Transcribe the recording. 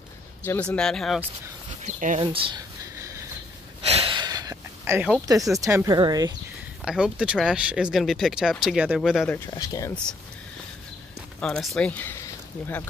Jim is in that house, and I hope this is temporary. I hope the trash is going to be picked up together with other trash cans. Honestly, you have